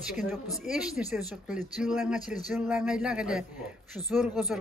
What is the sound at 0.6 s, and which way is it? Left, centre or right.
Speech, centre.